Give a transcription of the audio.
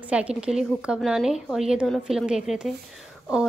Second के लिए हुक्का बनाने, और ये दोनों फिल्म देख रहे थे। और।